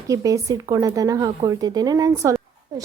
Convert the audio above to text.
ಬೇಯಿಸಿಟ್ಕೊಂಡು ಅದನ್ನು ಹಾಕ್ಕೊಳ್ತಿದ್ದೇನೆ. ನಾನು ಸ್ವಲ್ಪ.